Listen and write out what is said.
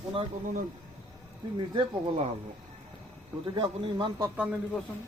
আপোনাৰ কোনো সি নিজে পগলা হ'ব। গতিকে আপুনি ইমান পাত্তা নিদিবচোন।